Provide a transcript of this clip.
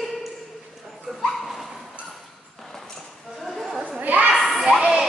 Yes!